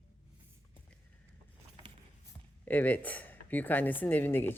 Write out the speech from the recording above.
Evet, büyükannesinin evinde.